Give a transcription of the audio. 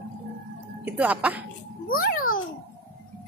Itu apa? Burung.